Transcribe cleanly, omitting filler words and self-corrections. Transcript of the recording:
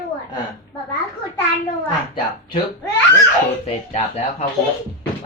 รวจ อ่ะ ป๊าป๊าคุณตำรวจ อ่ะจับชึบ จุดติดจับแล้วเข้าคุก